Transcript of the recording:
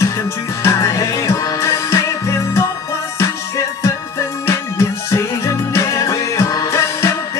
敢去爱。在那片落花似雪，纷纷绵绵，谁人怜？在两边。